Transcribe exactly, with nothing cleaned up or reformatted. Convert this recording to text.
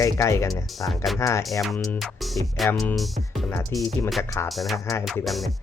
กล้ๆกันเนี่ยต่างกัน ห้า แอมป์ สิบ แอมป์ขนาดที่ที่มันจะขาดนะฮะ ห้า แอมป์ สิบ แอมป์เนี่ย